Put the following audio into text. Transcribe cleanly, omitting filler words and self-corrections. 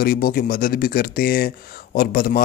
गरीबों की मदद भी करते हैं और बदमाश।